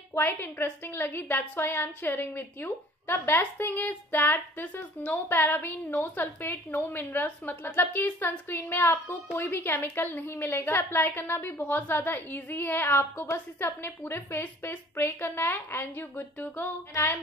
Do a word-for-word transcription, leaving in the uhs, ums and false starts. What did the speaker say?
Quite interesting लगी, that's why I am sharing with you. The best thing is that this is no paraben, no sulphate, no minerals, मतलब कि इस sunscreen में आपको कोई भी केमिकल नहीं मिलेगा। अप्लाई करना भी बहुत ज़्यादा इजी है, आपको बस इसे अपने पूरे फेस पे स्प्रे करना है and you good to go. And I am